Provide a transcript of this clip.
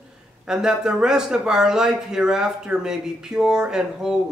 and that the rest of our life hereafter may be pure and holy.